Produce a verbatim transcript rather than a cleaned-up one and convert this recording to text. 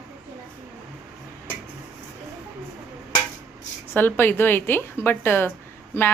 ಸ್ವಲ್ಪ ಇದು ಐತಿ, ಬಟ್. ಮ್ಯಾ.